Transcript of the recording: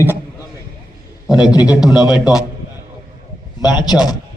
અને cricket ટુર્નામેન્ટનો match.